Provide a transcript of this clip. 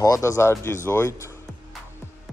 Rodas aro 18.